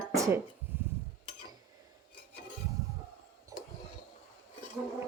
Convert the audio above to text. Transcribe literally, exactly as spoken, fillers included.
যাচ্ছে।